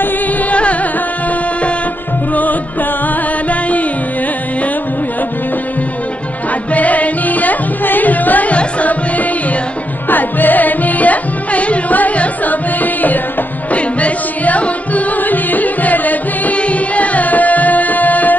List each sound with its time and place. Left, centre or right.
0.5 s music: left
6.7 s music: left
8.5 s music: left
10.0 s music: left
16.5 s music: left